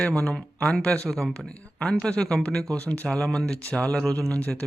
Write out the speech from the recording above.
మనం OnPassive company కోసం చాలామంది చాలా రోజుల నుంచి అయితే.